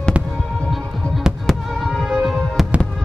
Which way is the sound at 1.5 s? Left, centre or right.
Centre.